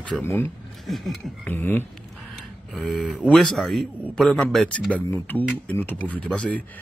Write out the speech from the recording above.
Fè moun. Ou wè sa wi, pandan n ap bay ti blag nou tou, e nou tou pwofite. Pase.